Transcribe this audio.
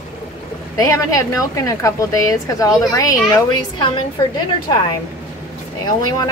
They haven't had milk in a couple days because all the rain. Nobody's coming for dinner time. They only want